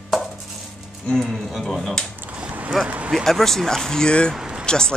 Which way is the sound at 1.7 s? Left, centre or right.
Centre.